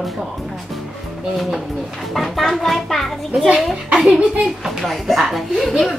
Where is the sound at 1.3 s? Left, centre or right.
Centre.